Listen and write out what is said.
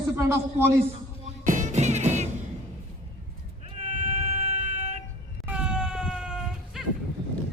Superintendent of Police.